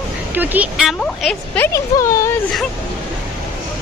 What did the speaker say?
क्योंकि Amo is waiting for us.